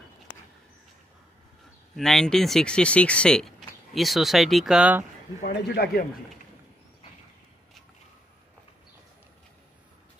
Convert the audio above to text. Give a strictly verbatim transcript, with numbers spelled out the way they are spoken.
Nineteen sixty six से इस society का ही पाण्याची टाकी आमची.